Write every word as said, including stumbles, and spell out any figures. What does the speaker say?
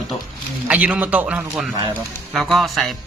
โตะ อายิโนโมโตะนะครับทุกคน มาแล้ว เราก็ใส่